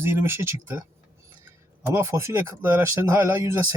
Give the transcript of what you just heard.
%25'e çıktı. Ama fosil yakıtlı araçların hala